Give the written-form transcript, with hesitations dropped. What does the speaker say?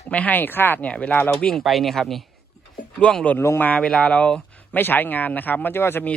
ไม่ให้คาดเนี่ยเวลาเราวิ่งไปเนี่ยครับนี่ ร่วงหล่นลงมาเวลาเราไม่ใช้งานนะครับ มันก็จะมี